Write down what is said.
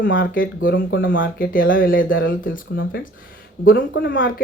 Market, Gurramkonda market ఎలా వెళ్ళే ధరలు తెలుసుకుందాం ఫ్రెండ్స్. గుర్రంకొండ మార్కెట్.